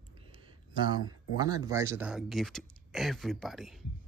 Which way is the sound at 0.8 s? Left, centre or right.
Centre.